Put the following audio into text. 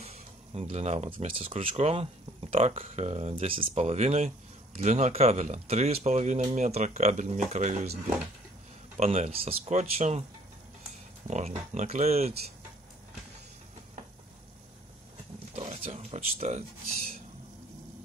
Длина вот вместе с крючком. Так, 10,5. Длина кабеля 3,5 метра, кабель micro USB. Панель со скотчем. Можно наклеить. Давайте почитать.